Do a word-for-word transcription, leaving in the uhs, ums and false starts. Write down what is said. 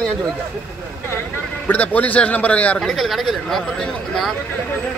ഞാൻ ചോദിക്കാം. ഇവിടുത്തെ police station number അറിയാം?